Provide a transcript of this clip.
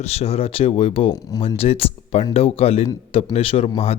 शहराचे वैभव म्हणजेच पांडवकालीन तपनेश्वर महादेव.